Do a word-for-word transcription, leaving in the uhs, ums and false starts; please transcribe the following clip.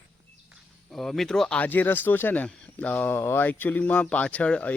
અ, મિત્રો, આ જે રસ્તો છે ને, એકચ્યુઅલીમાં પાછળ.